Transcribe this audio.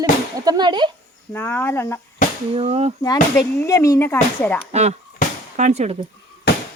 എത്ര നാടി? നാലെണ്ണം. അയ്യോ. ഞാൻ വലിയ മീനിനെ കാണിച്ചു തരാം. ആ, കാണിച്ചു കൊടുക്ക്.